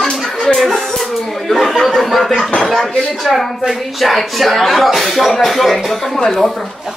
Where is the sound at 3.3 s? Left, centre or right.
Centre.